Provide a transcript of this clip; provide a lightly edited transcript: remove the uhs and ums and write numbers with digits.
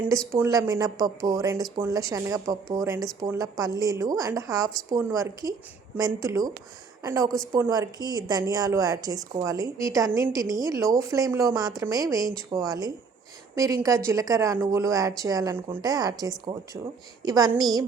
2 స్పూన్ల మినప్పప్పు, 2 స్పూన్ల శనగపప్పు, 2 స్పూన్ల పల్లీలు and half spoon వరకు మెంతులు అండ్ 1 స్పూన్ వరకు ధనియాలు యాడ్ చేసుకోవాలి. వీటన్నింటినీ లో ఫ్లేమ్లో మాత్రమే వేయించుకోవాలి. మీరు ఇంకా జీలకర్ర, నువ్వులు యాడ్ చేయాలనుకుంటే యాడ్ చేసుకోవచ్చు. ఇవన్నీ.